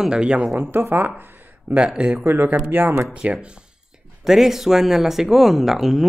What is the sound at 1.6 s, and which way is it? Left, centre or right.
Speech, right.